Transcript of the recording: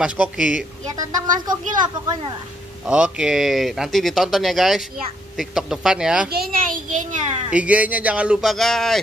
Mas Koki. Ya tentang Mas Koki lah pokoknya lah. Oke, nanti ditonton ya guys. Iya. TikTok depan ya. IG-nya. IG-nya jangan lupa guys.